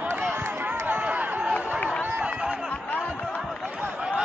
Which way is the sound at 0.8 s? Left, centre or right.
Right.